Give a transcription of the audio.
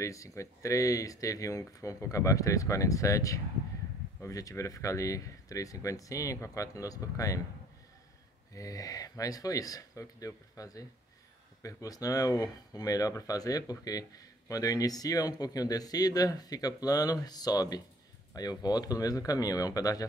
3:53, teve um que foi um pouco abaixo, 3:47. O objetivo era ficar ali 3:55 a 4 minutos por km. Mas foi isso, foi o que deu pra fazer. O percurso não é o melhor pra fazer, porque quando eu inicio é um pouquinho descida, fica plano, sobe. Aí eu volto pelo mesmo caminho, é um pedaço de